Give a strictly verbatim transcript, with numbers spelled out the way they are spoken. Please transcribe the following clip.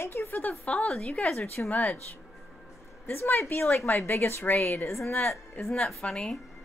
Thank you for the follows. You guys are too much. This might be like my biggest raid. Isn't that isn't that funny?